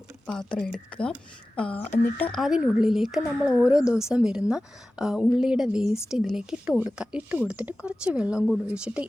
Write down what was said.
പാത്രം എടുക്കുക. എന്നിട്ട് അതിനുള്ളിലേക്ക് നമ്മൾ ഓരോ ദിവസം വരുന്ന ഉള്ളിയുടെ വേസ്റ്റ് ഇതിലേക്ക് ഇട്ട് കൊടുക്കുക. ഇട്ട് കൊടുത്തിട്ട് കുറച്ച് വെള്ളം കൂടി ഒഴിച്ചിട്ട്.